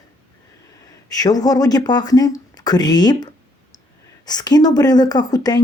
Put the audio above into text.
Що в городі пахне? Кріп. Скину брилика.